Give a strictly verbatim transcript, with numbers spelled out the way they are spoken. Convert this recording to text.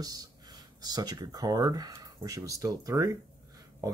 Such a good card. Wish it was still at three.